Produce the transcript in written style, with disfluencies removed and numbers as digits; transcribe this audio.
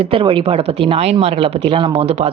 சித்தர் வழிபாடை பற்றி, நாயன்மார்களை பற்றிலாம் நம்ம வந்து